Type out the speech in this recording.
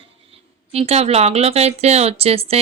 ఇంకా వ్లాగ్లోకి అయితే వచ్చేస్తే.